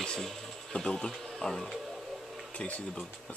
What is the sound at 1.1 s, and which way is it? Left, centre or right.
Speech, centre.